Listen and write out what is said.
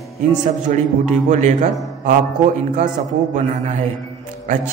इन सब जड़ी बूटी को लेकर आपको इनका सफ़ूफ बनाना है। अच्छी।